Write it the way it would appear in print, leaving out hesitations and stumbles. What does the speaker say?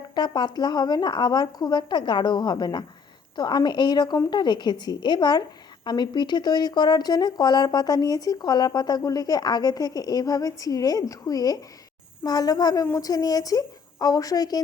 একটা পাতলা হবে না, আবার খুব একটা গাঢ়ও হবে না। তো আমি এই রকমটা রেখেছি। এবার আমি পিঠে তৈরি করার জন্য কলার পাতা নিয়েছি। কলার পাতাগুলিকে আগে থেকে এভাবে ছিঁড়ে ধুয়ে ভালোভাবে মুছে নিয়েছি। অবশ্যই।